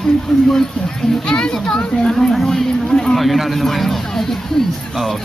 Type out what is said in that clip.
And I don't want to be in the way. Oh, you're not in the way at all. As a priest. Oh, okay.